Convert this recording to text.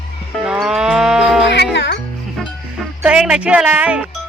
น้อง เหรอ ตัวเองน่ะชื่ออะไร